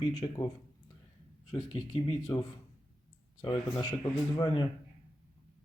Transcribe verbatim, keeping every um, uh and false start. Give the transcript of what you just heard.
Olimpijczyków, wszystkich kibiców, całego naszego wyzwania.